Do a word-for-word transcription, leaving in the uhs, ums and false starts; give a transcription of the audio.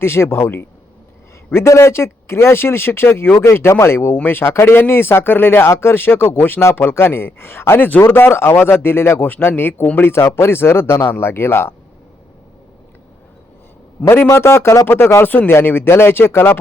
अतिशय भावली. विद्यालयाचे क्रियाशील शिक्षक योगेश ढमाळे व उमेश आखाडे यांनी साकारलेल्या आकर्षक घोषणा फलकाने आणि जोरदार आवाजात दिलेल्या घोषणांनी कोंबळीचा परिसर दणाणला गेला. मरीमाता कलापथक आळसुंदे आणि विद्यालयाचे कला.